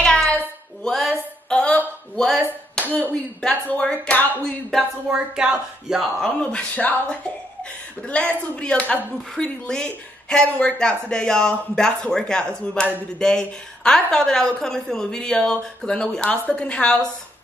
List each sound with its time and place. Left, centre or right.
0.0 s a sound: centre
2.1 s speech: centre
2.9 s a woman's voice: left
4.7 s a woman's voice: centre